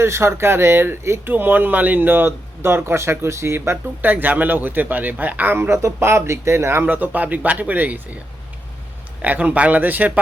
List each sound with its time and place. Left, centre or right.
0.0 s speech: right
4.0 s a man's voice: right
9.2 s a man's voice: right